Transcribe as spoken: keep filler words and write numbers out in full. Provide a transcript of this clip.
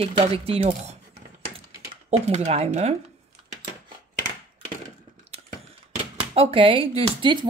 Ik dat ik die nog op moet ruimen. Oké, dus dit.